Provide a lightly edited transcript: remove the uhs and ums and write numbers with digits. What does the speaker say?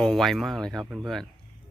ตไวมากเลยครับเพื่อนๆ